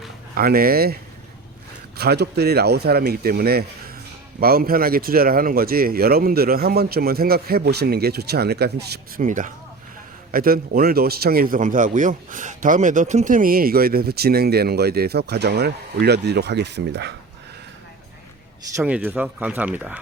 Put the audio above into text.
안에 가족들이 라오 사람이기 때문에 마음 편하게 투자를 하는 거지, 여러분들은 한 번쯤은 생각해 보시는 게 좋지 않을까 싶습니다. 하여튼 오늘도 시청해 주셔서 감사하고요. 다음에도 틈틈이 이거에 대해서 진행되는 거에 대해서 과정을 올려드리도록 하겠습니다. 시청해 주셔서 감사합니다.